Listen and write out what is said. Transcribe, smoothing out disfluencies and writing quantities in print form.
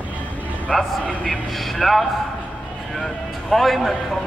Was in dem Schlaf für Träume kommt.